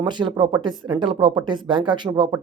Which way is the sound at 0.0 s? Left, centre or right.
Centre.